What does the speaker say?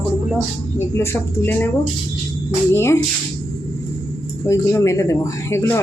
কাপড়গুলো এগুলো সব তুলে নেব, নিয়ে ওইগুলো মেলে দেবো। এগুলো।